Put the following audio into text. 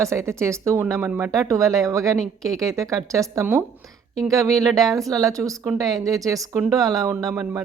అయితే చేస్తూ ఉన్నామన్నమాట. 12 అవ్వగానే కేక్ అయితే కట్ చేస్తాము. ఇంకా వీళ్ళ డ్యాన్స్లు అలా చూసుకుంటూ ఎంజాయ్ చేసుకుంటూ అలా ఉన్నామన్నమాట.